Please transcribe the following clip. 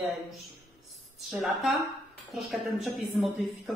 już z 3 lata. Troszkę ten przepis zmodyfikowałem.